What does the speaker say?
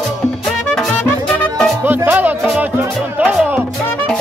Con todo, Colocho, con todo.